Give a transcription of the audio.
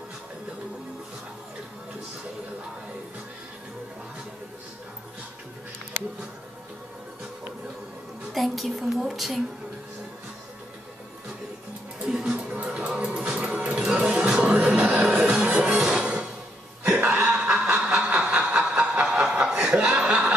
And though you fight to stay alive, your body starts to shiver, for no Thank you for watching. Resist the evil of the thriller.